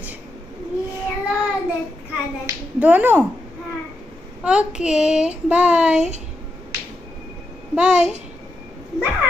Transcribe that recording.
Yellow खाना। दोनों? हाँ। Okay, bye bye. Bye.